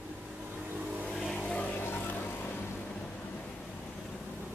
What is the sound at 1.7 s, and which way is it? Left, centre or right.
Music, left.